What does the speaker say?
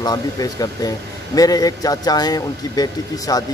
सलाम भी पेश करते हैं। मेरे एक चाचा हैं, उनकी बेटी की शादी।